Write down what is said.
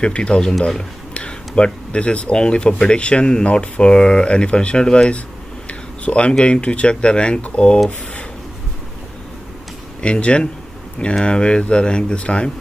$50,000. But this is only for prediction, not for any financial advice. So I'm going to check the rank of Enjin. Where is the rank this time?